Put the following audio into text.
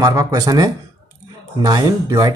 हमारे पास क्वेश्चन है 9 डिवाइड।